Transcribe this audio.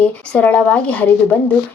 ಸರಳವಾಗಿ ಹರಿದು ಬಂದು.